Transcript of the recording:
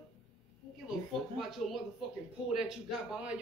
I don't give a fuck about your motherfucking pull that you got behind.